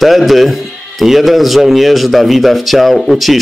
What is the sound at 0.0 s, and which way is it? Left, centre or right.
Speech, centre.